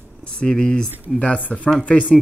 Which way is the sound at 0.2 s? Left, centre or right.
Centre.